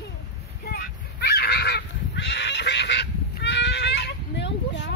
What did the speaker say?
Não.